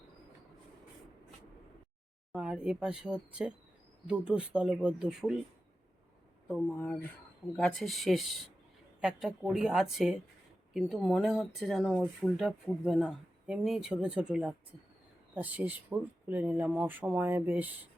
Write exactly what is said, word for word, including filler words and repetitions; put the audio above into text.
আর এপাশে হচ্ছে দুটো স্থলপদ্ম ফুল, তোমার গাছের শেষ একটা কড়ি আছে, কিন্তু মনে হচ্ছে যেন ওই ফুলটা ফুটবে না, এমনিই ছোট ছোট লাগছে। তার শেষ ফুল তুলে নিলাম অসময়ে বেশ।